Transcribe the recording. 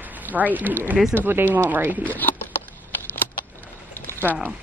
Right here. This is what they want right here. So.